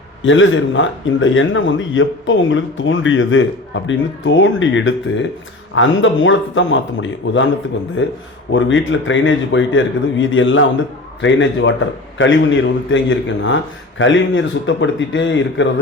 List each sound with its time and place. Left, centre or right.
0.2 s a man's voice: left